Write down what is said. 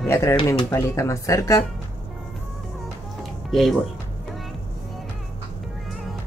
Voy a traerme mi paleta más cerca y ahí voy.